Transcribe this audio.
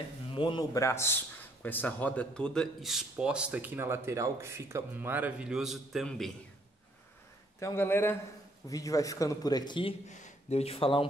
Monobraço, com essa roda toda exposta aqui na lateral, que fica maravilhoso também. Então, galera, o vídeo vai ficando por aqui. Deu de falar um